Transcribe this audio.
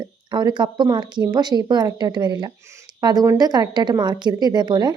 ആ ഒരു cup mark ചെയ്യുമ്പോൾ ഷേപ്പ് കറക്റ്റായിട്ട് വരില്ല. അപ്പോൾ അതുകൊണ്ട് കറക്റ്റായിട്ട് മാർക്ക് ചെയ്തിട്ട് ഇതേപോലെ.